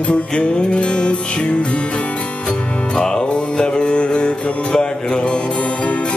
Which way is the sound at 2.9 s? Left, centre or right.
Left.